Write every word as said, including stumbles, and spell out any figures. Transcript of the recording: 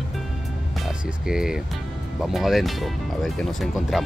Así es que vamos adentro a ver qué nos encontramos.